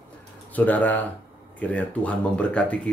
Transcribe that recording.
Saudara, kiranya Tuhan memberkati kita.